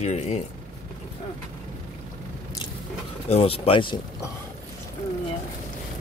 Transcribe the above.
Eat. It was spicy. Yeah.